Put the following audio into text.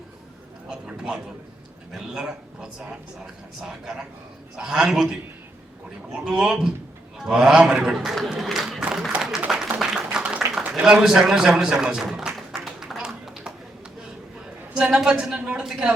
ತುಂಬ ದೊಡ್ಡ ಮಾತು. ನಿಮ್ಮೆಲ್ಲರ ಪ್ರೋತ್ಸಾಹ, ಸಹಕಾರ, ಸಹಾನುಭೂತಿ ಕೊಡಿ. ಯೂಟ್ಯೂಬ್ ಮರಿಬೇಡಿ. ಎಲ್ಲರಿಗೂ ಶರಣು ಶರಣು ಶರಣು ಶರಣು. ಜನಪಜ್ಜನ ನೋಡೋದಕ್ಕೆ.